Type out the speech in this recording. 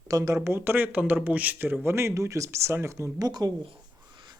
Thunderbolt 3, Thunderbolt 4. Вони йдуть у спеціальних ноутбуках.